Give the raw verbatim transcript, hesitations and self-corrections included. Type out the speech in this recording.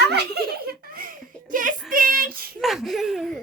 Kestik.